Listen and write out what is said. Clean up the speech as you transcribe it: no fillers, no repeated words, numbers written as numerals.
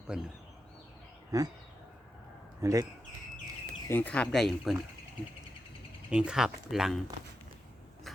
เปิ้น ฮะ เล็ก เองคาบได้อย่างเปิ้น เองคาบหลัง